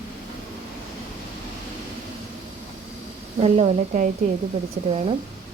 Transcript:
നല്ലപോലെ ടൈറ്റ് ചെയ്ത് പിടിച്ചിട്ട് വേണം.